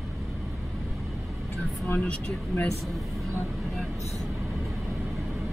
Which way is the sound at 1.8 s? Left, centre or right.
Centre.